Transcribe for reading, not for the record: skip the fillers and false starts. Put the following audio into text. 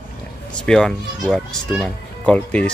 Spion buat Stuman Colt.